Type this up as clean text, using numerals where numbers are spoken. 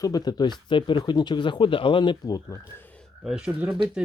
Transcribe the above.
Тобто цей переходничок заходить, але не плотно. Щоб зробити